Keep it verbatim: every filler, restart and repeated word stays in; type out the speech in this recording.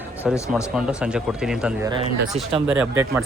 Service ಮಾಡಿಸ್ಕೊಂಡು ಸಂಜೆ ಕೊಡ್ತೀನಿ ಅಂತಂದಿದ್ದಾರೆ. ಆ್ಯಂಡ್ ಸಿಸ್ಟಮ್ ಬೇರೆ ಅಪ್ಡೇಟ್.